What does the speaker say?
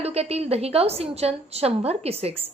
तालुक्यातील दहिगाव सिंचन 100 क्युसेक्स.